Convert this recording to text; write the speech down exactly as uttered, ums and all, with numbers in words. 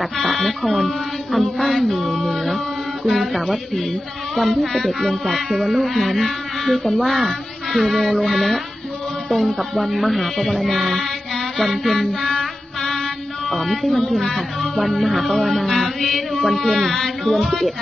ตตนคร อันตั้งอยู่เหนือกรุงสาวัตถี วันที่เสด็จลงจากเทวโลกนั้น เรียกกันว่า เทโวโรหณะ ตรงกับวันมหาปวารณา วันเพ็ญ อ๋อไม่ใช่วันเพ็ญค่ะ วันมหาปวารณา วันเพ็ญเดือนสิบเอ็ด